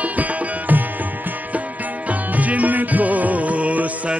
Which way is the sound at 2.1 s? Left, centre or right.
Right.